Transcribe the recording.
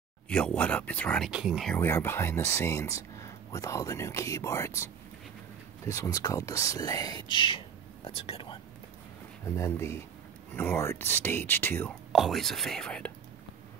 Yo, what up? It's Ronnie King. Here we are behind the scenes with all the new keyboards. This one's called the Sledge. That's a good one. And then the Nord Stage 2, always a favorite.